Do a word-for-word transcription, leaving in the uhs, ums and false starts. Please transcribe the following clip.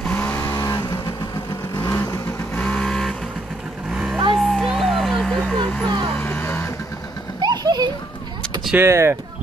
Ach so, super. Ce?